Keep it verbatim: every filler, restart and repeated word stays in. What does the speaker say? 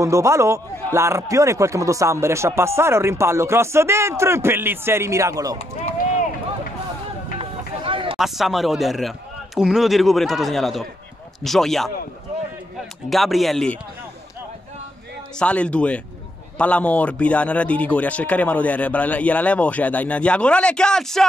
Secondo palo, l'Arpione in qualche modo Samba riesce a passare, un rimpallo, cross dentro, Impellizzeri, miracolo. Passa Maroder, un minuto di recupero intanto segnalato. Gioia, Gabrielli, sale il due, palla morbida in area di rigore a cercare Maroder, gliela leva Oceda in diagonale, calcia!